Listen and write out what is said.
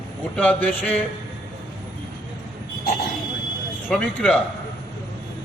গোটা দেশে শ্রমিকরা।